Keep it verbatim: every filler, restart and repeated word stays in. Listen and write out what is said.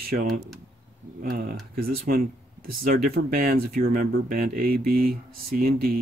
Show, because uh, this one, this is our different bands, if you remember, band A, B, C, and D.